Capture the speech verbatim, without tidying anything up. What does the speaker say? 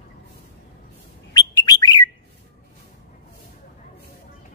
(no speech)